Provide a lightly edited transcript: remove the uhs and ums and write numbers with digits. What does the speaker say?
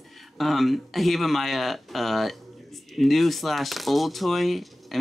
I gave Amaya a new slash old toy.